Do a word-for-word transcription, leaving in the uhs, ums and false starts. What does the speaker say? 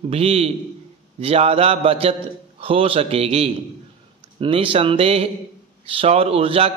भी ज़्यादा बचत हो सकेगी। निसंदेह सौर ऊर्जा।